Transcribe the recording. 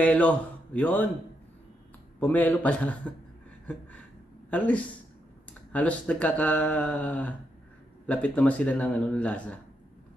Pomelo. Yun. Pomelo pala. At least, halos nagkakalapit naman sila ng lasa.